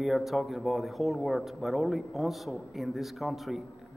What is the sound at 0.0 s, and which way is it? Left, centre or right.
A man's voice, centre.